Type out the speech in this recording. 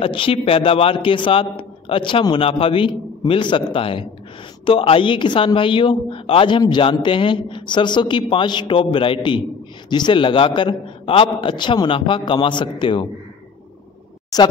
अच्छी पैदावार के साथ अच्छा मुनाफा भी मिल सकता है। तो आइए किसान भाइयों, आज हम जानते हैं सरसों की 5 टॉप वैरायटी जिसे लगाकर आप अच्छा मुनाफा कमा सकते हो।